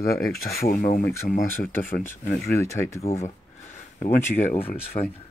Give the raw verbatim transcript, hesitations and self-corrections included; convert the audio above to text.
That extra four mil makes a massive difference, and it's really tight to go over. But once you get over, it's fine.